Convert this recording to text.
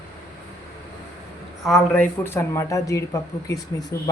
All dry fruits అనమాట, జీడిపప్పు, కిస్మిస్.